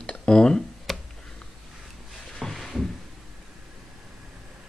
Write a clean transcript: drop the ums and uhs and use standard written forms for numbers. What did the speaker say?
On.